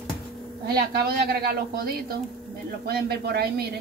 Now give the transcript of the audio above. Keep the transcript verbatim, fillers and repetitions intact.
Entonces le acabo de agregar los coditos. Lo pueden ver por ahí, miren.